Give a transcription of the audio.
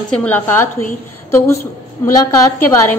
से मुलाकात हुई, तो उस मुलाकात के बारे।